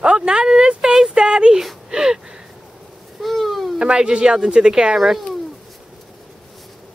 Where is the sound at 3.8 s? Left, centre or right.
Right.